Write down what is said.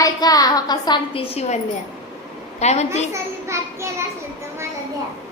ऐका हो का सांगते शिवन्या काय म्हणते? मसाले भात केला असेल तर मला द्या.